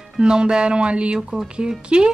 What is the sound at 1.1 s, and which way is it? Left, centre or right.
Speech, centre.